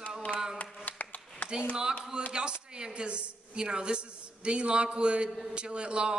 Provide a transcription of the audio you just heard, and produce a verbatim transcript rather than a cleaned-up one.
So, um, Dean Lockwood, y'all stand because, you know, this is Dean Lockwood, Gillette Law.